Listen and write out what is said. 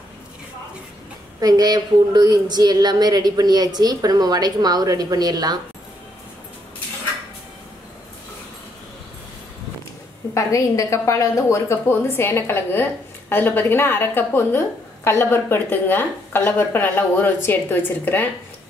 வெங்காயம், பூண்டு, இஞ்சி எல்லாமே ரெடி பண்ணியாச்சு. இப்போ நம்ம வடைக்கு மாவு ரெடி பண்ணிடலாம். பாருங்க, இந்த கப்பால் வந்து ஒரு கப்பு வந்து சேனக்கிழங்கு, அதில் பார்த்தீங்கன்னா அரை கப்பு வந்து கடலப்பருப்பு எடுத்துங்க. கடலப்பருப்பை நல்லா ஊற வச்சு எடுத்து வச்சிருக்கிறேன்.